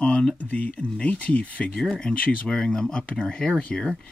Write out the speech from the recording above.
On the Naty figure, and she's wearing them up in her hair here.